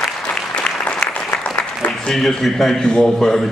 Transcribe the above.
And seniors, we thank you all for everything.